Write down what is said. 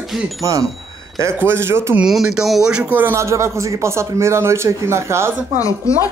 Aqui, mano, é coisa de outro mundo. Então hoje o Coronado já vai conseguir passar a primeira noite aqui na casa, mano, com uma